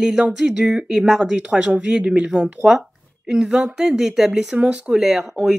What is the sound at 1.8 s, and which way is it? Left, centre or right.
Speech, right.